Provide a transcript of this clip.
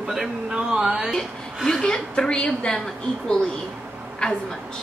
But I'm not. You get 3 of them equally as much.